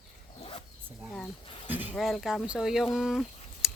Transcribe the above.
Salamat. Yan. Welcome. So yung